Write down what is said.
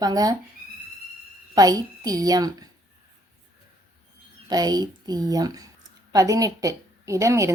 பைத்தியம். பைத்தியம். 18. இடமிருந்து.